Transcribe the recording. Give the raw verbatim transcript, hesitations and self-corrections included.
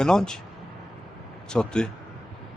Płynąć? Co ty?